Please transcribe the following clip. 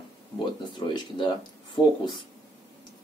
Вот настроечки, да. Фокус.